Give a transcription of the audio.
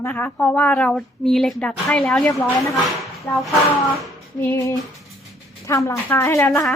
นะคะ เพราะว่าเรามีเหล็กดัดให้แล้วเรียบร้อยนะคะ แล้วก็ มี ทำหลังคาให้แล้วนะคะ